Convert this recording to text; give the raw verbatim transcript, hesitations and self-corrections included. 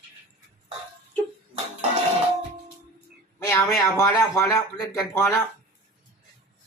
จุ๊บ ไม่เอาไม่เอาพอแล้วพอแล้วเล่นกันพอแล้ว